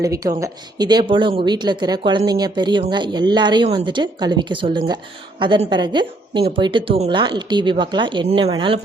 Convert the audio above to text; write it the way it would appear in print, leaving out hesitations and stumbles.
கழுவிக்கோங்க. இதே போல் உங்கள் வீட்டில் இருக்கிற குழந்தைங்க, பெரியவங்க எல்லாரையும் வந்துட்டு கழுவிக்க சொல்லுங்கள். அதன் பிறகு நீங்கள் போயிட்டு தூங்கலாம், டிவி பார்க்கலாம், என்ன வேணாலும்.